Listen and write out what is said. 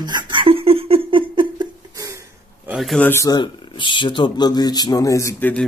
Arkadaşlar, şişe topladığı için onu eziklediğim.